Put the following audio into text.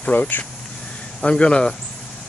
Approach. I'm going to